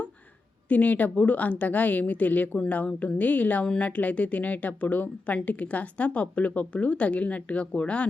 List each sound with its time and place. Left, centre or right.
0.7 s speech: left